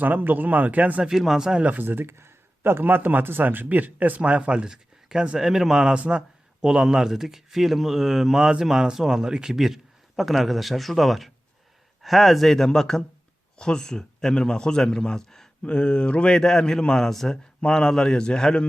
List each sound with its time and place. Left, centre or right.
0.0 s speech: right
1.8 s speech: right
4.2 s speech: right
4.7 s a sound: centre
5.4 s a man's voice: centre
15.6 s a man's voice: left; by 17.3 s centre
17.6 s a man's voice: left